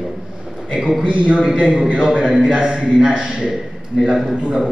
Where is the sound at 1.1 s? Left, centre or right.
Right; by 3.5 s centre.